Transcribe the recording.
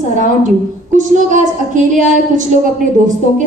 Around you. कुछ लोग आज अकेले आए, कुछ लोग अपने दोस्तों के।